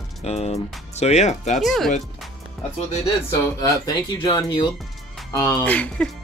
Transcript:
So yeah, that's what they did. So thank you, John Heald.